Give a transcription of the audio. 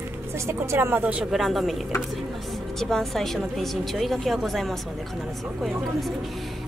そしてこちら魔導書グランドメニューでございます。一番最初のページに注意書きがございますので、必ずよくお読みください。